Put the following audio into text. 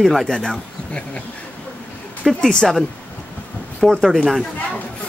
You can write that down. 57, 439.